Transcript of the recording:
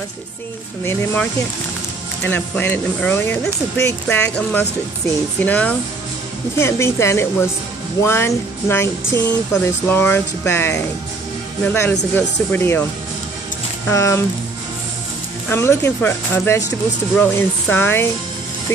Mustard seeds from the Indian market, and I planted them earlier. This is a big bag of mustard seeds, you know. You can't beat that. It was $1.19 for this large bag. Now that is a good super deal. I'm looking for vegetables to grow inside.